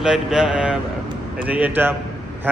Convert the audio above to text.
Light, এই যে এটা।